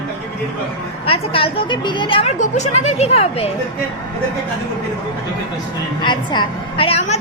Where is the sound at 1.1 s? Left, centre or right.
Left.